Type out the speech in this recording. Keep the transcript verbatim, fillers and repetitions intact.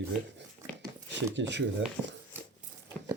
Gibi. Şekil şöyle.